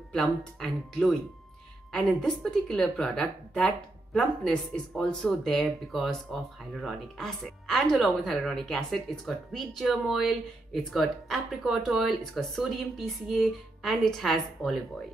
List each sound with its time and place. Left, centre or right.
0.1 s a woman's voice: centre